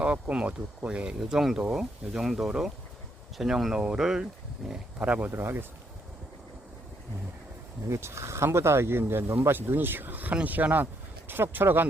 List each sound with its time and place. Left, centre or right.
0.0 s speech: centre
5.3 s speech: right
7.9 s speech: right